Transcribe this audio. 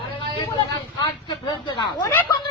কি বলেছে? অনেক।